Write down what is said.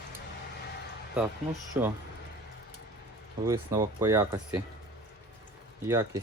Так, ну що, висновок по якості. Якість.